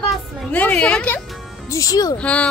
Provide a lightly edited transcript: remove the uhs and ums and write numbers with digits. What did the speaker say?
Basmayın. Nereye? Yoksa bakın düşüyorum. Ha.